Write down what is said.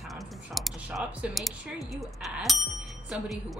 Town from shop to shop, so make sure you ask somebody who